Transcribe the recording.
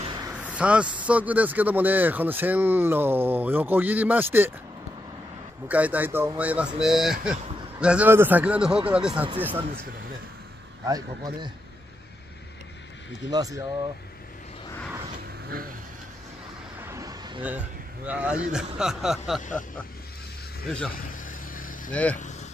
早速ですけどもね、この線路を横切りまして、向かいたいと思いますね。なぜまず桜の方からね、撮影したんですけどもね。はい、ここね、行きますよ。うわー、いいな。よいしょ。ね。